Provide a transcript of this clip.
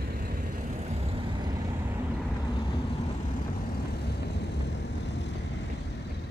(no speech)